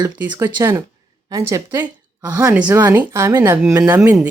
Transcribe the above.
తీసుకొచ్చాను అని చెప్తే, ఆహా నిజమా అని ఆమె నమ్మింది.